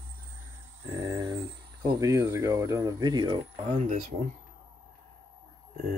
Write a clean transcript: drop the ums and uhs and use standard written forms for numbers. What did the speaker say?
And a couple of videos ago I done a video on this one.